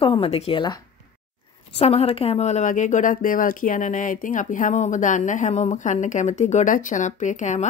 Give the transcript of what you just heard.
කොහොමද කියලා. සමහර කෑමවල වගේ ගොඩක් දේවල් කියන්න නෑ. ඉතින් අපි හැමෝම දන්න, හැමෝම කන්න කැමති ගොඩක් ජනප්‍රිය කෑමක්.